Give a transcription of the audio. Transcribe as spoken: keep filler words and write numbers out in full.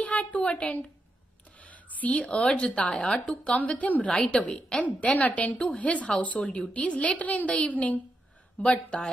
Had to attend. C urged Taya to come with him right away and then attend to his household duties later in the evening. But Taya